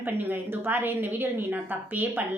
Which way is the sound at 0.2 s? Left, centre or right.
Right.